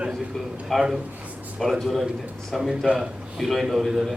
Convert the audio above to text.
Music, ಹಾಡು ಭಾಳ ಜೋರಾಗಿದೆ. Samita heroine ಅವರಿದ್ದಾರೆ.